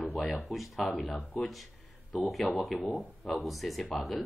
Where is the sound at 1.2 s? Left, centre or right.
Centre.